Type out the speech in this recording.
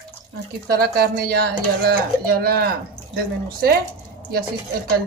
Aquí está la carne, ya la desmenucé y así el caldito.